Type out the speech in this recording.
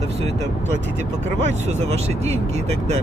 Все это платить и покрывать, все за ваши деньги и так далее.